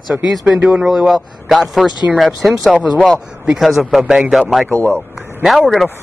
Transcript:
So he's been doing really well. Got first team reps himself as well because of the banged up Michael Lowe. Now we're going to